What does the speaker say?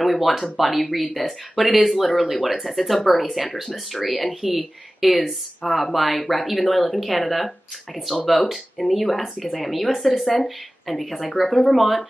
And we want to buddy read this, but it is literally what it says. It's a Bernie Sanders mystery, and he is my rep. Even though I live in Canada, I can still vote in the US because I am a US citizen and because I grew up in Vermont.